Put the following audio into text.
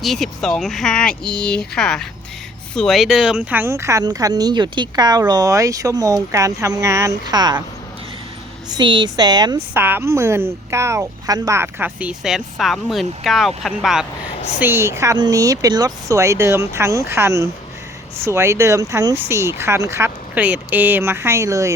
22 5E ค่ะ สวยเดิมทั้งคัน คันนี้อยู่ที่ 900 ชั่วโมงการทำงานค่ะ 439,000 บาทค่ะ 439,000 บาท 4 คันนี้เป็นรถสวยเดิมทั้งคัน สวยเดิมทั้ง 4 คันคัดเกรด A มาให้เลย